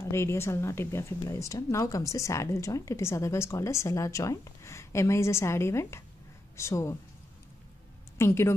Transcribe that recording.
Radius, ulna, tibia, fibula is done. Now comes the saddle joint. It is otherwise called as sellar joint. MI is a sad event. So